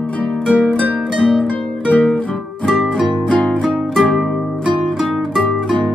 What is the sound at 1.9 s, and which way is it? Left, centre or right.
Guitar, left.